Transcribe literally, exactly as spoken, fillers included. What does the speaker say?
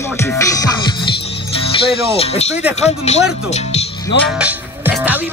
Mortifican. Pero estoy dejando un muerto. No, está vivo.